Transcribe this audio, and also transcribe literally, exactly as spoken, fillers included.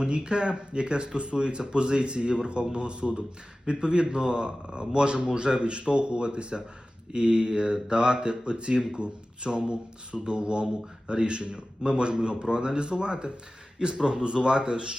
Комуніке, яке стосується позиції Верховного суду. Відповідно, можемо вже відштовхуватися і давати оцінку цьому судовому рішенню. Ми можемо його проаналізувати і спрогнозувати,